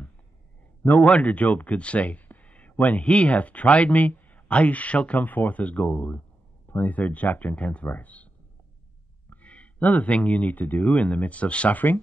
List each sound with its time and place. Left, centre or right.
0.8 s speech: left
9.3 s speech: left